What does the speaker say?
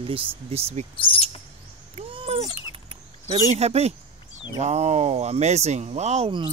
This week. Baby happy. Wow, amazing. Wow.